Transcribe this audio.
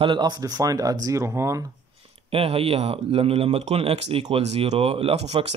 هل ال f defined at 0 هون؟ إيه هيها، لأنه لما تكون x equal 0 ال f of x.